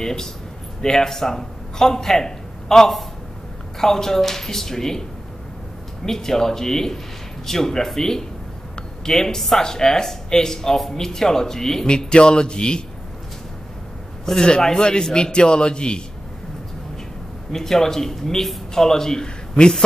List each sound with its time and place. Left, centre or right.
0.0 s a man's voice: centre
6.0 s speech: centre
11.9 s a man's voice: left
14.2 s a man's voice: centre
17.5 s speech: centre